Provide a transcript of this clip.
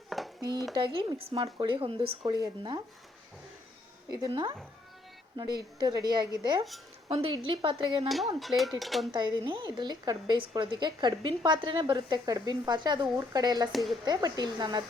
ನೀಟಾಗಿ ಮಿಕ್ಸ್ ಮಾಡ್ಕೊಳ್ಳಿ, ಹೊಂದಿಸ್ಕೊಳ್ಳಿ ಅದನ್ನ. ಇದನ್ನು ನೋಡಿ, ಹಿಟ್ಟು ರೆಡಿಯಾಗಿದೆ. ಒಂದು ಇಡ್ಲಿ ಪಾತ್ರೆಗೆ ನಾನು ಒಂದು ಪ್ಲೇಟ್ ಇಟ್ಕೊತಾ ಇದ್ದೀನಿ. ಇದರಲ್ಲಿ ಕಡುಬು ಬೇಯಿಸ್ಕೊಳ್ಳೋದಕ್ಕೆ ಕಡುಬಿನ ಪಾತ್ರೆನೇ ಬರುತ್ತೆ. ಕಡುಬಿನ ಪಾತ್ರೆ ಅದು ಊರ ಕಡೆ ಎಲ್ಲ ಸಿಗುತ್ತೆ, ಬಟ್ ಇಲ್ಲಿ ನನ್ನ.